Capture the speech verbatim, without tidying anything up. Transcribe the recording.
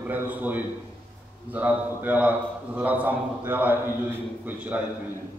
Preduslovi za rad hotela, za rad samog hotela i ljudi koji će raditi u njemu.